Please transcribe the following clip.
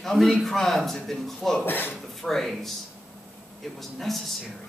How many crimes have been cloaked with the phrase, "It was necessary"?